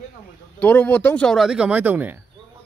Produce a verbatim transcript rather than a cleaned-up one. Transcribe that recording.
ꯇꯣꯔꯣꯕꯣꯠꯇꯧ ꯆꯥꯎꯔꯛꯑꯗꯤ ꯀꯃꯥꯏꯅ ꯇꯧꯅꯤ?